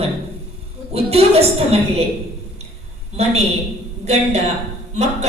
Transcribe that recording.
ಉದ್ಯೋಗಸ್ಥ ಮಹಿಳೆ, ಮನೆ, ಗಂಡ, ಮಕ್ಕಳ.